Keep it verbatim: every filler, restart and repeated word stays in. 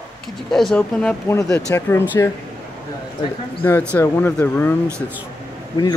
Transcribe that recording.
Could you guys open up one of the tech rooms here? The tech rooms? Uh, no, it's uh, one of the rooms that's, we need to.